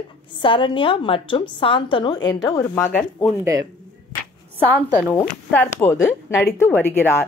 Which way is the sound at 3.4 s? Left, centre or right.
Centre.